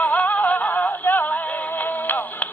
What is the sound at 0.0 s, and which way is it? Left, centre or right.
Music, left.